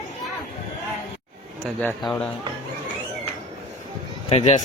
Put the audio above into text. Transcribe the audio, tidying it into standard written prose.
ધજા ખાવડા, ધજા.